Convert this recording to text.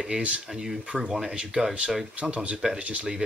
It is, and you improve on it as you go. So sometimes it's better to just leave it.